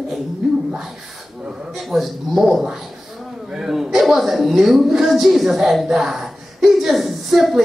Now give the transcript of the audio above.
A new life. It was more life. It wasn't new because Jesus hadn't died. He just simply